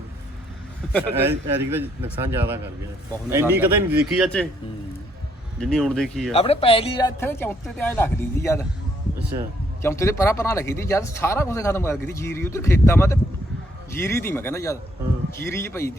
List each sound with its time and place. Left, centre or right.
1.1 s speech: centre
5.5 s speech: centre
6.3 s speech: left
7.2 s speech: centre
9.3 s speech: centre
9.8 s speech: centre